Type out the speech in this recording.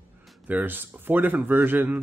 There's 4 different versions.